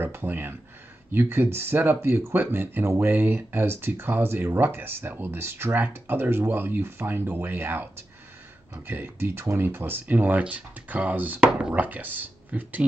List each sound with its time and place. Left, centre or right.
0.0 s speech: right